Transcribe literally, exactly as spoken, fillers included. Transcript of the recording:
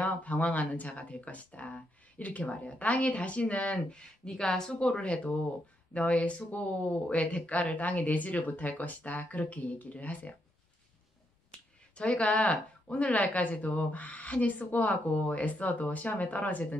방황하는 자가 될 것이다. 이렇게 말해요. 땅이 다시는 네가 수고를 해도 너의 수고의 대가를 땅이 내지를 못할 것이다. 그렇게 얘기를 하세요. 저희가 오늘날까지도 많이 수고하고 애써도 시험에 떨어지든.